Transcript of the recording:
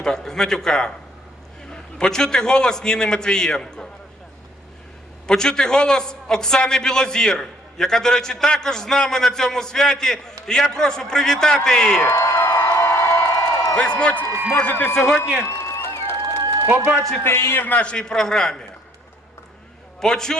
Гнатюка, почути голос Ніни Матвієнко, почути голос Оксани Білозір, яка, до речі, також з нами на цьому святі, і я прошу привітати її. Ви зможете сьогодні побачити її в нашій програмі. Почути.